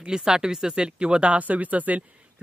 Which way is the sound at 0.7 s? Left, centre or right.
Right.